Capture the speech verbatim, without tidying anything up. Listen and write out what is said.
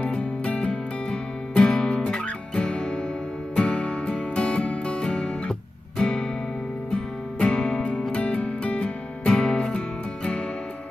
(no speech)